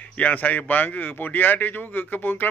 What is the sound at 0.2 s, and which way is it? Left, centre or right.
A man's voice, centre.